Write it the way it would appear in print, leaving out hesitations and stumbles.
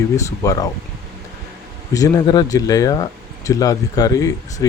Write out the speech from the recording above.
V Subbarao. Vijayanagara ಜಿಲ್ಲೆಯ ಜಿಲ್ಲಾಧಿಕಾರಿ ಶ್ರೀ.